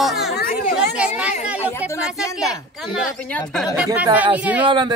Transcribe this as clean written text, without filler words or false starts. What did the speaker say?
Lo que pasa que, así no hablan de